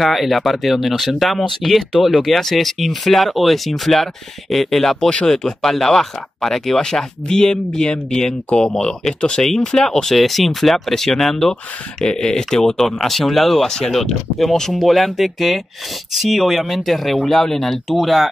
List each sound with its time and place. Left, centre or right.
0.0 s speech: centre
5.1 s speech: left
12.0 s speech: left; by 18.3 s centre